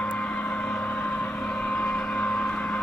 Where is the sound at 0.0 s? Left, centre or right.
Left.